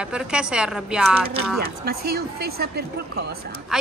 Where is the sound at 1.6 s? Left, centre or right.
Right.